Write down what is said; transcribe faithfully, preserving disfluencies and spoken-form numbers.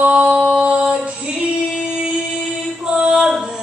Keep our